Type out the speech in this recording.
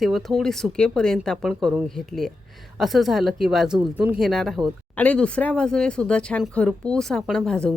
व थोडी सुकेपर्यंत आपण करून घेतली आहे. असं झालं की बाजू उलटून घेणार आहोत आणि दुसऱ्या बाजूने सुद्धा छान खरपूस आपण भाजून.